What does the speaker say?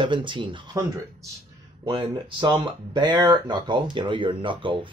1700s, when some bare knuckle, you know, your knuckle